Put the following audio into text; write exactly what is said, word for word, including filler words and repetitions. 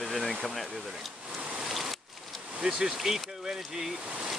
And then coming out the other end. This is Eco Energy.